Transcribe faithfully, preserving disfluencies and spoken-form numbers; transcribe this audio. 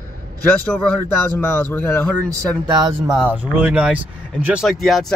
Just over a hundred thousand miles. We're looking at a hundred seven thousand miles. Really nice. And just like the outside.